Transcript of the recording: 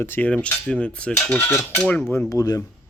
Цієї ремчастини це Клокерхольм, він буде.